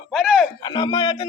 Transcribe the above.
வரும். அந்த அம்மா எத்தனை.